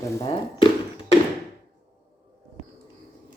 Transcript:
ഉണ്ട്.